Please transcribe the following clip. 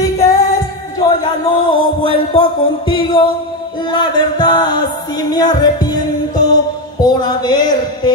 Yo ya no vuelvo contigo, la verdad sí me arrepiento por haberte.